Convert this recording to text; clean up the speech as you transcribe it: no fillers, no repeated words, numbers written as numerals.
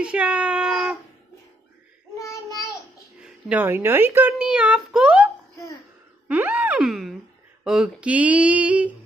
नहीं नहीं करनी आपको। ओके।